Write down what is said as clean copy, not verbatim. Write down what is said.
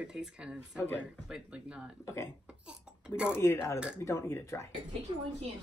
It tastes kind of similar, but like not. Okay. We don't eat it out of it. We don't eat it dry. Take your one key and